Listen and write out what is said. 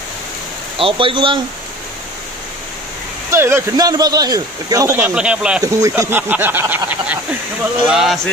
Apa iku, Bang? Teh, lah genan Mas Lahir. Iki apa, Bang? Ngepleh-ngepleh. Tuwin. Masih.